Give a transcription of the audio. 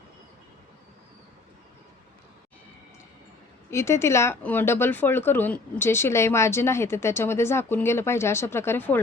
इथे तिला double fold करून जे शिलाई मार्जिन आहे ते त्याच्यामध्ये झाकून गेलं पाहिजे अशा प्रकारे फोल्ड.